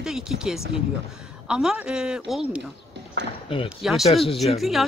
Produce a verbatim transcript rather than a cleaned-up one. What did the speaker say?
İki kez geliyor. Ama e, olmuyor. Evet. Yaşlı, çünkü yetersiz yani.